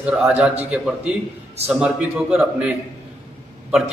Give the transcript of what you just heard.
आज़ाद जी के प्रति समर्पित होकर अपने।